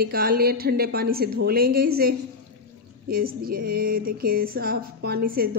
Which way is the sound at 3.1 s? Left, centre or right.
Right.